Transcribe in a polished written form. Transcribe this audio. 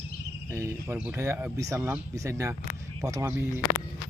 এই পরে বুট বীজ আনলাম, বীজ আইনা প্রথম আমি।